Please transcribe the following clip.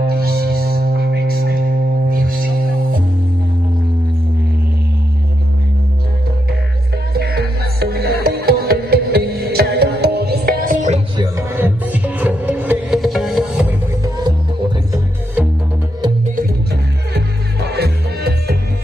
This is AXL Music. Special Music from Meme Potensi featuring AXL.